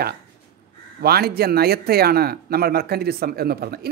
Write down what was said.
വാണിജ്യ നയത്തെയാണ് നമ്മൾ മെർക്കന്റലിസം എന്ന് പറയുന്നത്.